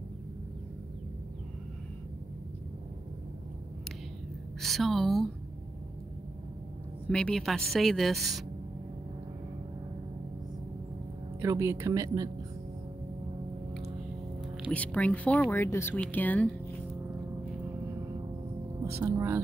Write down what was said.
So, maybe if I say this, it'll be a commitment. We spring forward this weekend. The sunrise.